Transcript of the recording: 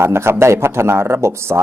นะครับได้พัฒนาระบบสา